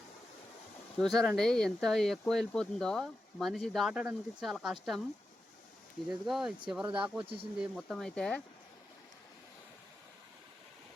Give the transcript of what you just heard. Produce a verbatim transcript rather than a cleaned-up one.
చూసారండి ఎంత ఎక్కువ వెళ్ళిపోతుందో, మనిషి దాటడానికి చాలా కష్టం. ఇదిగో చివరి దాకా వచ్చేసింది మొత్తం అయితే.